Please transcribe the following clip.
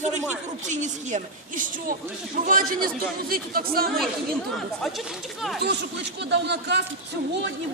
Які корупційні схеми. І що? Провадження тормозить так само, як і він тормозить. А чого ти тікаєш? То, що Кличко дав наказ сьогодні.